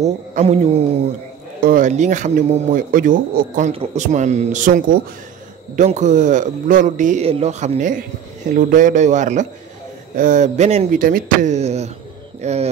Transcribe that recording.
Amuñu li nga xam ne moom mooy audio contre Ousmane Sonko. Donc loolu di loo xam ne lu doy doy waar la. Beneen bi tamit.